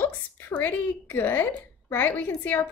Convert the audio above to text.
Looks pretty good, right? We can see our